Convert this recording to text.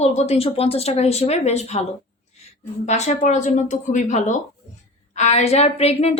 বলবো 350 টাকা হিসেবে বেশ ভালো, বাসায় পরার জন্য তো খুবই ভালো। আর যারা প্রেগনেন্ট।